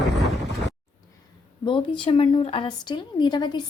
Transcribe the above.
ബോബി ചെമ്മണ്ണൂർ അറസ്റ്റിൽ നിരവധി.